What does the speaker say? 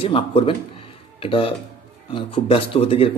মাফ করবেন, এটা খুব ব্যস্ত হতে গিয়ে।